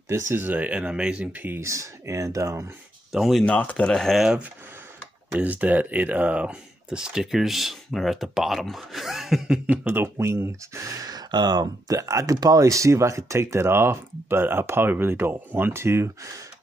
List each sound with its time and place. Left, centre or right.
0.3 s speech: right
0.6 s speech: right
1.3 s speech: right
1.6 s speech: right
3.1 s speech: centre
3.4 s speech: left
3.9 s speech: centre
5.3 s speech: right
7.0 s speech: centre
9.8 s speech: right
10.1 s speech: right
12.0 s speech: right
13.6 s speech: right